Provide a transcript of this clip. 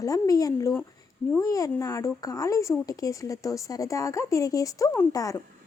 కొలంబియన్లు new year నాడు ఖాళీ సూట్కేసులతో సరదాగా తిరిగేస్తూ ఉంటారు.